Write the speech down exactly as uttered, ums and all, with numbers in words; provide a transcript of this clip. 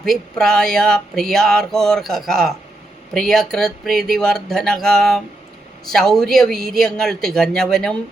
അഭിപ്രായ പ്രിയാർഹോർഹ പ്രിയകൃത് പ്രീതിവർദ്ധനഃ. ശൗര്യവീര്യങ്ങൾ തികഞ്ഞവനും.